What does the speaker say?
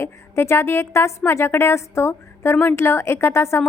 त्याच्या आधी एक तास माझ्याकडे असतो, तर म्हटलं एका तासामध्ये.